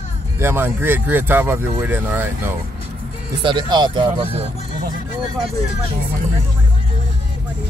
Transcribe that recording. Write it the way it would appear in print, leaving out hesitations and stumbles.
Yeah, man, great, great Harbour View we're there right now. This is the art Harbour View.